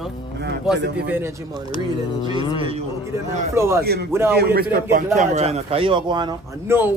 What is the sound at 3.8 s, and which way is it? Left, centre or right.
Speech, right.